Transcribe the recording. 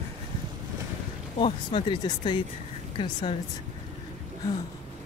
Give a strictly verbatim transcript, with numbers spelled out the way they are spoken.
О, смотрите, стоит красавец.